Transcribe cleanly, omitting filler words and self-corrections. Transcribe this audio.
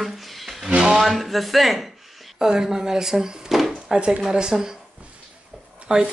On the thing. Oh, there's my medicine. I take medicine. Oh, you